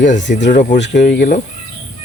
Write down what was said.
ঠিক আছে, ছিদ্রটা পরিষ্কার হয়ে গেল।